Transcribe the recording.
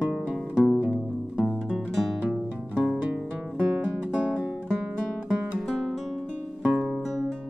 (no speech)